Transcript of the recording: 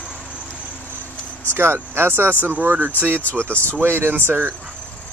It's got SS embroidered seats with a suede insert.